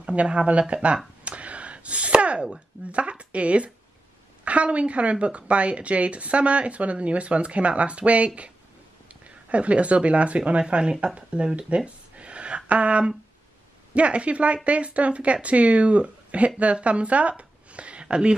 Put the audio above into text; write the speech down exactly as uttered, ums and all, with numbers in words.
I'm gonna have a look at that. So that is Halloween Colouring Book by Jade Summer. It's one of the newest ones, came out last week. Hopefully it'll still be last week when I finally upload this. Um, yeah, if you've liked this, don't forget to hit the thumbs up, uh, leave